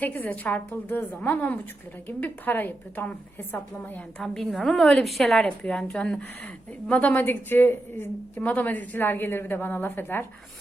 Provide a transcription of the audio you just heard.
8 ile çarpıldığı zaman 10,5 lira gibi bir para yapıyor. Tam hesaplama yani tam bilmiyorum ama öyle bir şeyler yapıyor. Yani matematikçiler gelir bir de bana laf eder.